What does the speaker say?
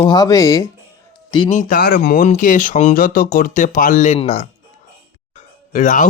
প্রভাবে তিনি তার মনকে সংযত করতে পারলেন না।